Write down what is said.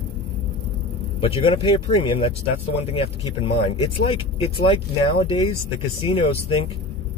But you're going to pay a premium. That's the one thing you have to keep in mind. It's like nowadays the casinos think